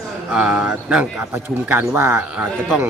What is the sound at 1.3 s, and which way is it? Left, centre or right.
Speech, right.